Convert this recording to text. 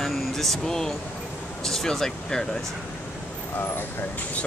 And this school just feels like paradise. Okay.